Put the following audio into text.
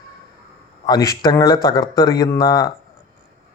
അനിഷ്ടങ്ങളെ തകർത്തെറിയുന്ന.